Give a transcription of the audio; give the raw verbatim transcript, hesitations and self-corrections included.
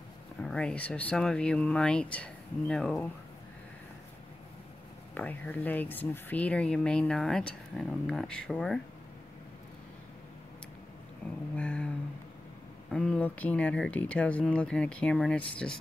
Alrighty, so some of you might know by her legs and feet, or you may not. I'm not sure. Oh, wow. I'm looking at her details and looking at the camera, and it's just